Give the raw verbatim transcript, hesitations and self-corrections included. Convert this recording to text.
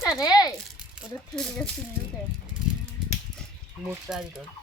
রে ওটা। মোট চারি।